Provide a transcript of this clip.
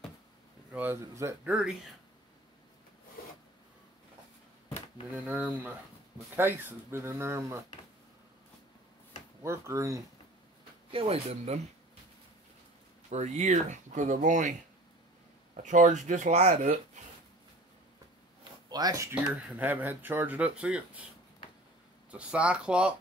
Didn't realize it was that dirty. Been in there in my case has been in there in my workroom. Get away, dum dum. For a year, because I charged this light up last year and haven't had to charge it up since. It's a Cyclops.